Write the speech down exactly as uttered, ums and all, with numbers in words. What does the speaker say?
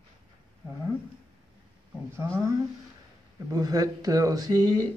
Hein, comme ça. Et vous faites aussi.